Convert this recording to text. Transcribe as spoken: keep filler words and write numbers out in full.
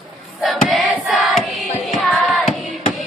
Sa mesa inihain.